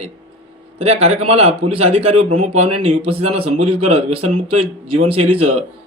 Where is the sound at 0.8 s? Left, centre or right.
Right.